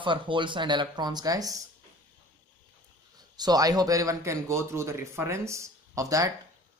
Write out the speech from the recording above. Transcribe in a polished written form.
For holes and electrons, guys. So I hope everyone can go through the reference of that.